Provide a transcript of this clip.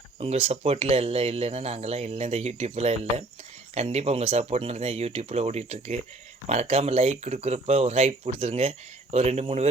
உங்கள் சப்போர்ட்டில் இல்லை, இல்லைன்னா நாங்கள்லாம் இல்லை, இந்த யூடியூப்பில் இல்லை. கண்டிப்பாக உங்கள் சப்போர்ட்னால தான் யூடியூப்பில் ஓடிட்டுருக்கு. மறக்காமல் லைக் கொடுக்குறப்ப ஒரு ஹைப் கொடுத்துருங்க. ஒரு 2-3 பேர்.